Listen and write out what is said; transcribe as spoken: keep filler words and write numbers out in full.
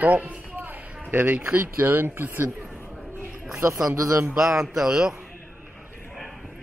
Il y avait écrit qu'il y avait une piscine. Ça, c'est un deuxième bar intérieur.